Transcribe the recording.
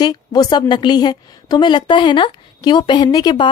वो सब नकली है। तुम्हें लगता है ना कि वो पहनने के बाद।